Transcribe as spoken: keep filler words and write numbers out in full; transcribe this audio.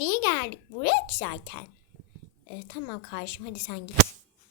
Niye geldik buraya ki zaten? E, tamam kardeşim, hadi sen git.